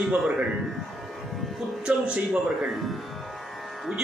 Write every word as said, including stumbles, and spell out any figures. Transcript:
செய்பவர்கள், குற்றம் செய்பவர்கள்.